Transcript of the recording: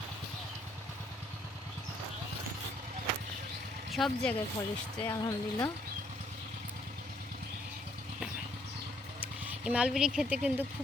সব জায়গায় ফল এসছে আলহামদুলিল্লাহ। এই মালবেরি খেতে কিন্তু খুব।